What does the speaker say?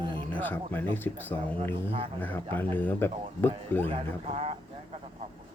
นะครับ หมายเลข 12 นี้นะครับนะเนื้อแบบบึกเลยนะครับผม